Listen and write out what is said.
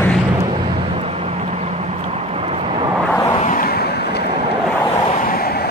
(no speech)